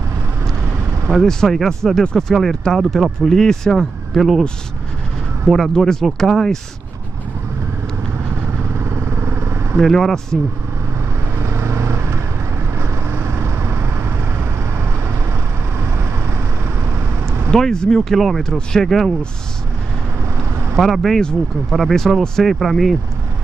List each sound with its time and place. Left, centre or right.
1.1 s speech: centre
5.5 s speech: centre
8.7 s vehicle: right
9.8 s speech: centre
11.3 s vehicle: right
17.5 s speech: centre
20.3 s vehicle: right
20.7 s speech: centre